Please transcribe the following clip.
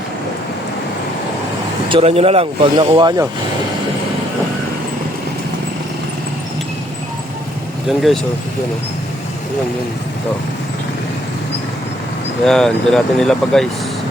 Picturean nyo na lang pag nakuha nyo. Diyan guys, oh. Diyan, oh. Ayan, yun. Ito. Yan, dyan natin nilapag guys.